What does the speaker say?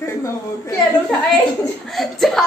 খেয়ে নাও, খেয়ে উঠা, এই।